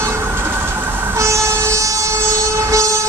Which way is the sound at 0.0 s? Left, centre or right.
Right.